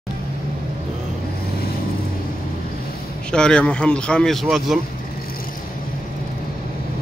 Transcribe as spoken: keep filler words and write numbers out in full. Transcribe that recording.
شارع محمد الخامس واد زم.